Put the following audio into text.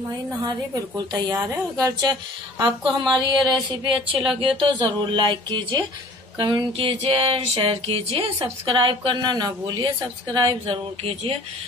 हमारी नहारी बिल्कुल तैयार है। अगर आपको हमारी ये रेसिपी अच्छी लगी हो तो ज़रूर लाइक कीजिए, कमेंट कीजिए, शेयर कीजिए, सब्सक्राइब करना ना भूलिए, सब्सक्राइब ज़रूर कीजिए।